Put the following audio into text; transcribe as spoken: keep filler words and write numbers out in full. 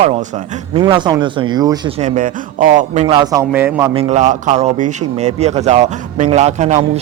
တော့ဆိုရင်မင်္ဂလာဆောင်နေဆိုရင်ရိုးရိုးရှင်းရှင်းပဲအော်မင်္ဂလာဆောင်မယ်ဥပမာမင်္ဂလာအခါတော်ပေးရှိမယ်ပြီးတဲ့အခါကျတော့မင်္ဂလာခမ်းနားမှု။